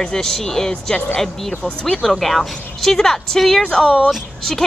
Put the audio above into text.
She is just a beautiful, sweet little gal. She's about 2 years old. She came